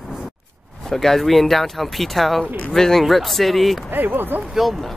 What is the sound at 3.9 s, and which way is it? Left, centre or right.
Speech, right.